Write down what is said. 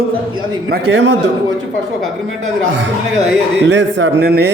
నాకేమొద్దు. నువ్వు వచ్చి ఫస్ట్ ఒక అగ్రిమెంట్ అది రాసుకుంటేనే కదా అయ్యేది. లేదు సార్, నేను.